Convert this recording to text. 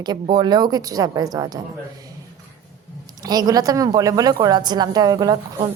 বলেও কিছু সারপ্রাইজ দেওয়া যায় না। এগুলো তো আমি বলে বলে করাচ্ছিলাম, তো এগুলো।